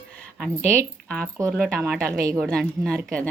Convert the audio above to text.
అంటే ఆకుకూరలో టమాటాలు వేయకూడదు అంటున్నారు కదా.